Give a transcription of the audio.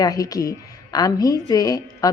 आहे की आम्ही जे.